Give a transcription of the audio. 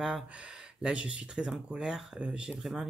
Là, je suis très en colère. J'ai vraiment